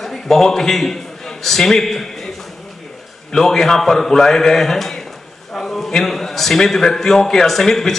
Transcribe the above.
बहुत ही सीमित लोग यहाँ पर बुलाए गए हैं। इन सीमित व्यक्तियों के असीमित विचार।